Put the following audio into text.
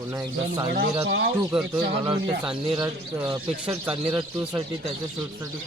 पुन्हा एकदा चांदणी रात 2 करतोय. मला वाटतं चांदणी रात पेक्षा चांदणी रात 2साठी त्याच्या शूटसाठी.